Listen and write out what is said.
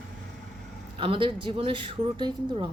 আমাদের জীবনের শুরুটাই কিন্তু।